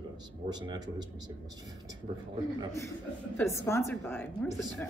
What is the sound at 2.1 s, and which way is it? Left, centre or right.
Speech, right.